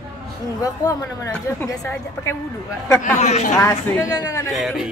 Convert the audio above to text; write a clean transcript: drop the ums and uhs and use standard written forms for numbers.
Enggak kok, aman-aman aja, biasa aja, pakai wudhu, Kak. Asik. Enggak.